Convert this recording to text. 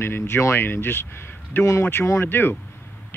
And enjoying and just doing what you want to do.